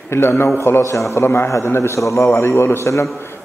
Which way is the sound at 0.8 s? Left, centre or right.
Left.